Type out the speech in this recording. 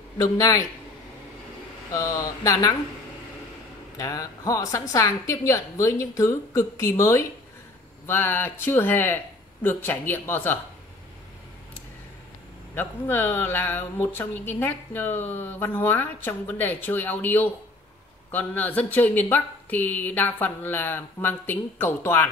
Đồng Nai, Đà Nẵng. Đó, họ sẵn sàng tiếp nhận với những thứ cực kỳ mới và chưa hề được trải nghiệm bao giờ. Đó cũng là một trong những cái nét văn hóa trong vấn đề chơi audio. Còn dân chơi miền Bắc thì đa phần là mang tính cầu toàn.